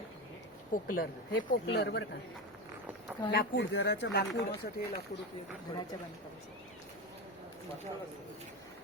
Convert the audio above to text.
पोकलर, हे पोकलर बरं का, लाकूड. घराच्या बांधकामासाठी हे लाकूड उपयोगी. घराच्या बांधकामासाठी.